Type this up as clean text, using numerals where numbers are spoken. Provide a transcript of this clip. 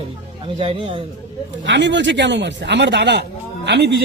আমি যাইনি। আমি বলছি কেন মারছে আমার দাদা, আমি।